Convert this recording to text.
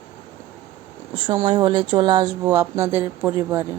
সময় হলে চলে আসবো আপনাদের পরিবারে।